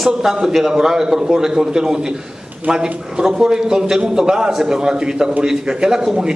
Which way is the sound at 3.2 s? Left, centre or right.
Centre.